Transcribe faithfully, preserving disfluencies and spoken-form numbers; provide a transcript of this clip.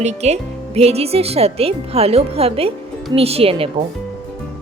ভেজিসের সাথে ভালোভাবে মিশিয়ে নেব।